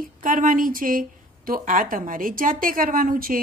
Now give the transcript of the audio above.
કરવાની છે. તો આ તમારે જાતે કરવાનું છે.